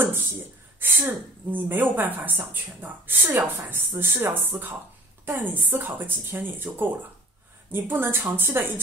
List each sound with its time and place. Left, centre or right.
0.0 s a woman's voice: right